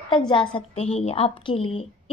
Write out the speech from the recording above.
तक जा सकते हैं ये आपके लिए।